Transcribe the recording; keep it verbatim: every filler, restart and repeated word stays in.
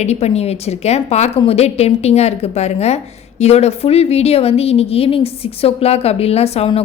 Ready பண்ணி வச்சுருக்கேன். பார்க்கும் போதே டெம்டிங்காக இருக்குது பாருங்கள். இதோட ஃபுல் வீடியோ வந்து இன்றைக்கி ஈவினிங் சிக்ஸ் ஓ கிளாக் அப்படின்லாம் செவன் ஓ.